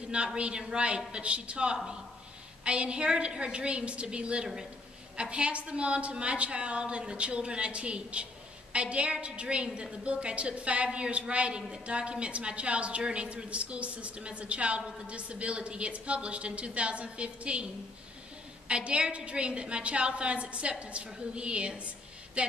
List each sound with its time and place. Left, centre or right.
0.4 s a woman's voice: right
18.7 s a woman's voice: right